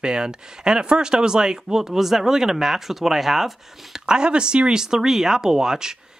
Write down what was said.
Band. And at first I was like, well, was that really going to match with what I have? I have a Series 3 Apple Watch.